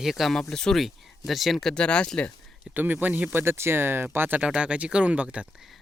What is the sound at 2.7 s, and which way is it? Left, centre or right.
Speech, right.